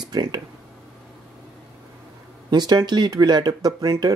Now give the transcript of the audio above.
Printer. Instantly it will light up the printer.